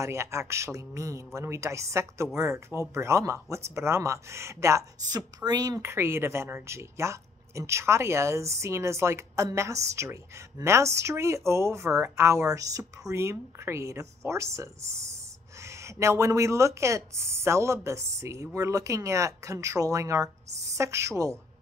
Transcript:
Actually mean when we dissect the word? Well, Brahma, what's Brahma? That supreme creative energy, yeah. And Charya is seen as like a mastery, mastery over our supreme creative forces. Now, when we look at celibacy, we're looking at controlling our sexual